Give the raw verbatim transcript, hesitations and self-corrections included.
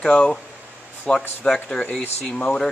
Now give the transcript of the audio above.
Flux Vector A C motor.